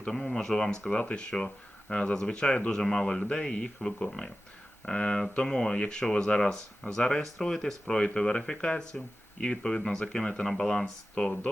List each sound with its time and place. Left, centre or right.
0.1 s speech: centre
0.9 s speech: left